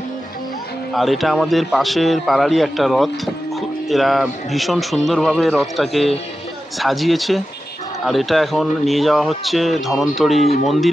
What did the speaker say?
আর এটা আমাদের পাশের পাড়ারই একটা রথ। এরা ভীষণ সুন্দরভাবে রথটাকে সাজিয়েছে। আর এটা এখন নিয়ে যাওয়া হচ্ছে ধন্বন্তরি মন্দির।